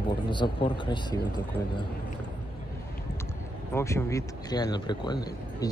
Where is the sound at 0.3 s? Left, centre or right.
Centre.